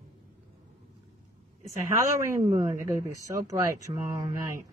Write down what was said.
It's a Halloween moon. It's going to be so bright tomorrow night.